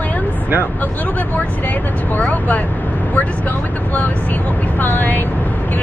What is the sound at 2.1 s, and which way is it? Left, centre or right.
Speech, left.